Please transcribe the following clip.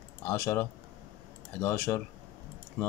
10، 11.